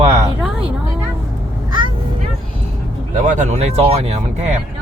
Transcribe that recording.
ว่า ไม่ได้เนาะ แต่ว่าถนนในซอยเนี่ยมันแคบ